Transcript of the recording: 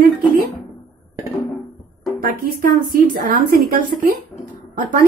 Minute के लिए, ताकि इसका सीड्स आराम से निकल सके। और पानी।